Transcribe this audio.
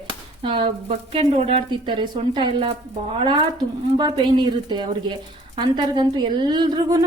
ಬಕ್ಕೆಂಡು ಓಡಾಡ್ತಿರ್ತಾರೆ, ಸೊಂಟ ಎಲ್ಲ ಭಾಳ ತುಂಬ ಪೇಯ್ನ್ ಇರುತ್ತೆ ಅವ್ರಿಗೆ. ಅಂಥವ್ರಿಗಂತೂ ಎಲ್ರಿಗೂ.